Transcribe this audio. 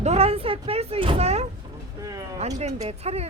노란색 뺄 수 있어요? 안 된대. 차례.